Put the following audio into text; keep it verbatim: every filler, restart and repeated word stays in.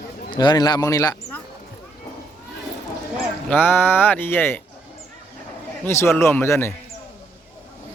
เออนี่ละมองนี่ละ ว้าดีใหญ่ มีส่วนร่วมบ่จ้ะนี่